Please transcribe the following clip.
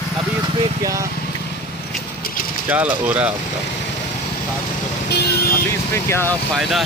अभी इस पर क्या हो रहा है आपका? अभी इस पर क्या फ़ायदा?